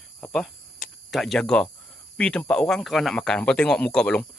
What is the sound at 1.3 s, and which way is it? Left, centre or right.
Speech, centre.